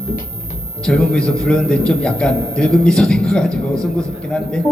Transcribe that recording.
젊은 미소 불렀는데 좀 약간 늙은 미소 된 거 가지고 송구스럽긴 한데.